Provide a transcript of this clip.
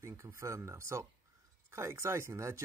Been confirmed now. So it's quite exciting there.